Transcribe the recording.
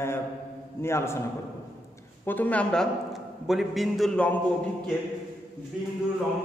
নিয়ে আলোচনা করব। প্রথমে আমরা বলি বিন্দুর লম্ব অভিক্ষেপ। বিন্দুর লম্ব।